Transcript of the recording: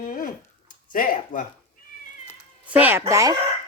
แซ่บว่ะ แซ่บได้